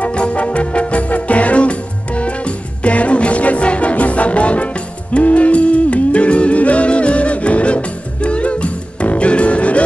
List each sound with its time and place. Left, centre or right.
0.0 s music: left